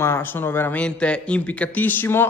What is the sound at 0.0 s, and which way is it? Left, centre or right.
A man's voice, centre.